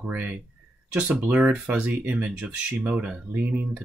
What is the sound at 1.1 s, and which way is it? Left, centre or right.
Speech, centre.